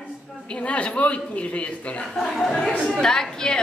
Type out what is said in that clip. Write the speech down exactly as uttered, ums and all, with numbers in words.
I nasz wójt niech żyje sto lat. Tak jest.